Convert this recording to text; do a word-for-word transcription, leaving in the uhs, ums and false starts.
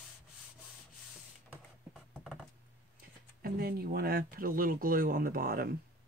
And then you want to put a little glue on the bottom.